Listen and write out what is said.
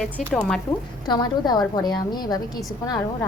দিয়েছি tomato. Tomato দেওয়ার পরে আমি এভাবে কিছুক্ষণ আরও।